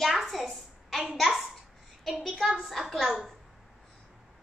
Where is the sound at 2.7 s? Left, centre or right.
Centre.